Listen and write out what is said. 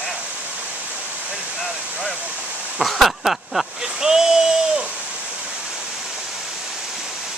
That is not enjoyable. It's cold!